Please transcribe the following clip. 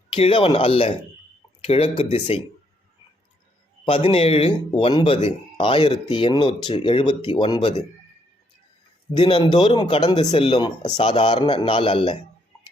கிழவன் அல்ல, கிழக்கு திசை. 17/9/1879. தினந்தோறும் கடந்து செல்லும் சாதாரண நாள் அல்ல.